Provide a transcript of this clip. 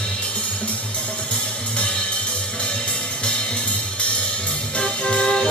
(no speech)